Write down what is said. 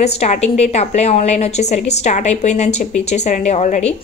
Starting date apply online వచ్చేసరికి start అయిపోయిందని చెప్పి ఇచ్చేసారండి ఆల్రెడీ.